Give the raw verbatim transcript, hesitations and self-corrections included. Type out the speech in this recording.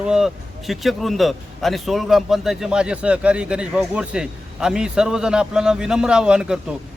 सर्व शिक्षकवृंद आणि सोळ ग्रामपंचायतचे माझे सहकारी गणेशभाऊ गोडसे, आम्ही सर्वजण आपल्याला विनम्र आवाहन करतो.